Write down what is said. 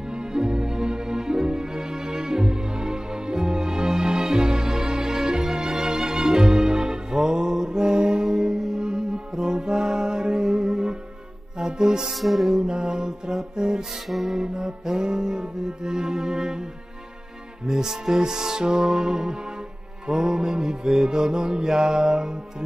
Vorrei provare ad essere un'altra persona per vedere me stesso come mi vedono gli altri.